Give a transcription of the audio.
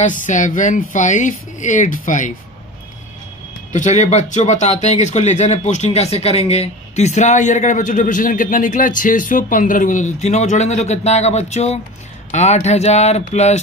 7585। तो चलिए बच्चों बताते हैं कि इसको लेजर में पोस्टिंग कैसे करेंगे। तीसरा ईयर का बच्चों डिप्रिसिएशन कितना निकला, 615 रुपये। तो तीनों को जोड़ेंगे तो कितना आएगा बच्चों, 8000 प्लस।